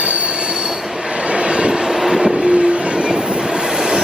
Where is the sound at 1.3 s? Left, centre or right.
Right.